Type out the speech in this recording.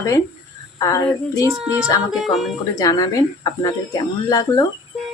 R please please আমাকে comment করে জানাবেন আপনাদের কেমন লাগলো।